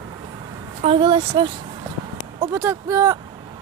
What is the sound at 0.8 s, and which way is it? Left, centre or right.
Speech, centre.